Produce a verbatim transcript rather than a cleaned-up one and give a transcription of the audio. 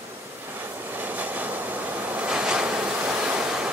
(no speech)